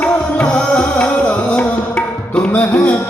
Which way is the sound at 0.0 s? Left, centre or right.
Centre.